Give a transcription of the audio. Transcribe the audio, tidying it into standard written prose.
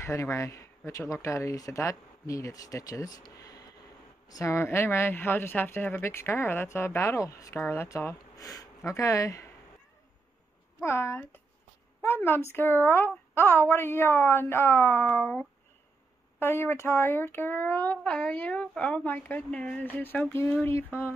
Anyway, Richard looked at it. He said that needed stitches. So anyway, I'll just have to have a big scar. That's a battle scar, that's all. Okay. What? What, Mum's girl? Oh, what a yawn. Oh. Are you a tired girl? Are you? Oh my goodness, you're so beautiful.